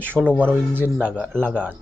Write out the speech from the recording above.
16-12 engine লাগা।